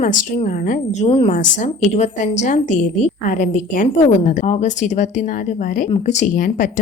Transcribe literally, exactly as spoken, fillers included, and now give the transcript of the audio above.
Mustering ആണ് June മാസം ഇരുപത്തഞ്ചാം തീയതി ആരംഭിക്കാൻ പോകുന്നത്. ഓഗസ്റ്റ് ഇരുപത്തിനാല് വരെ നമുക്ക് ചെയ്യാൻ പറ്റും.